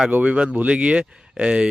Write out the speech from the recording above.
রাগ অভিমান ভুলে গিয়ে এই।